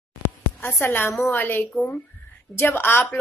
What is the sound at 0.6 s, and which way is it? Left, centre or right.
A woman's voice, left.